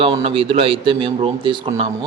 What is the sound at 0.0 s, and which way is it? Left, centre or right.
A man's voice, right.